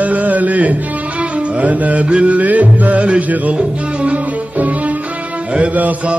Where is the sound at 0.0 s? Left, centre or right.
Right.